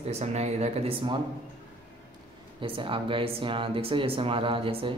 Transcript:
तो इसे हमने इधर कर दी स्मॉल। जैसे आप गाइस यहाँ देख सकते हो, जैसे हमारा जैसे।